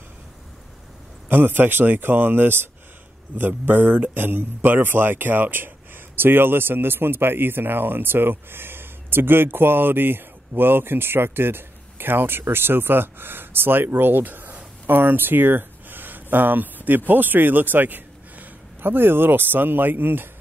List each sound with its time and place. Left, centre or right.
1.3 s a man's voice: right